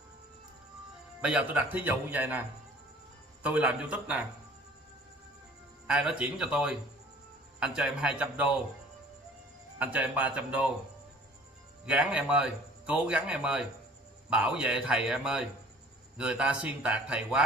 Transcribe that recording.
Bây giờ tôi đặt thí dụ như vậy nè, tôi làm YouTube nè, ai đó chuyển cho tôi, anh cho em 200 đô, anh cho em 300 đô, gắng em ơi, cố gắng em ơi, bảo vệ thầy em ơi, người ta xuyên tạc thầy quá.